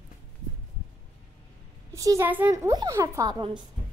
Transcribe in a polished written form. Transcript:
If she doesn't, we're gonna have problems.